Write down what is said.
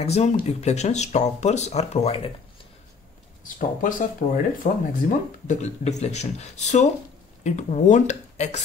Maximum deflection, stoppers are provided. Stoppers are provided for maximum deflection. So it won't